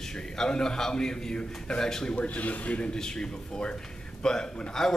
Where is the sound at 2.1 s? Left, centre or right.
Left.